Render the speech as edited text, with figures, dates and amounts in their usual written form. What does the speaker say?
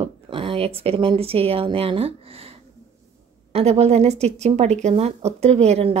Experiment ചെയ്യാവുന്നതാണ്. അതേപോലെ തന്നെ സ്റ്റിച്ചിങ് പഠിക്കുന്ന ഒത്തിരി പേരുണ്ട്.